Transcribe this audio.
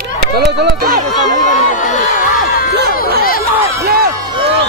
Chalo, chalo, chalo, chalo.